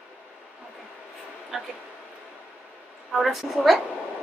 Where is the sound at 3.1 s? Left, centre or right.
Centre.